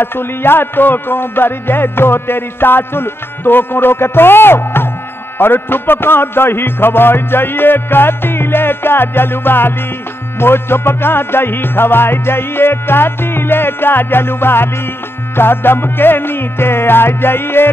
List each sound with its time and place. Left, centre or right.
0.0 s music: left